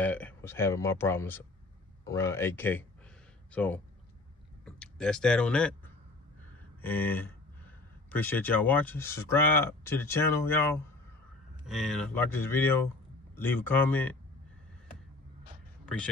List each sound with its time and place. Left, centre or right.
0.0 s speech: centre
6.8 s speech: centre